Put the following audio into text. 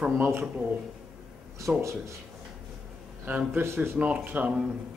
From multiple sources. And this is not